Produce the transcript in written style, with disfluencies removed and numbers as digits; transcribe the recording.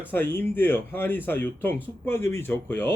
약사 임대업, 한의사 유통, 숙박업이 좋고요.